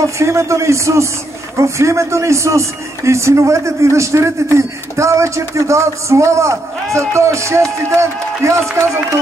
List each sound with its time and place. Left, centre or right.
0.2 s speech: right